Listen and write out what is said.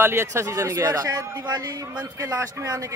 दिवाली अच्छा सीजन गया था। शायद दिवाली मंथ के लास्ट में आने के।